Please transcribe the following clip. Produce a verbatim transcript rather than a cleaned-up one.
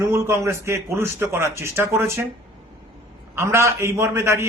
তৃণমূল কংগ্রেসকে কলুষিত করার চেষ্টা করেছেন। আমরা এই মর্মে দাঁড়িয়ে।